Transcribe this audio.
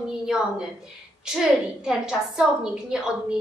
Nieodmieniony, czyli ten czasownik nieodmieniony.